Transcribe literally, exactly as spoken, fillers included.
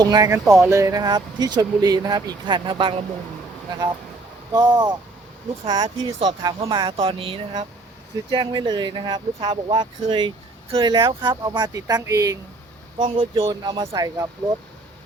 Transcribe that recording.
ส่งงานกันต่อเลยนะครับ ที่ชลบุรีนะครับ อีกคันครับบางละมุงนะครับ ก็ลูกค้าที่สอบถามเข้ามาตอนนี้นะครับ คือแจ้งไว้เลยนะครับ ลูกค้าบอกว่าเคยเคยแล้วครับ เอามาติดตั้งเอง กล้องรถยนต์เอามาใส่กับรถ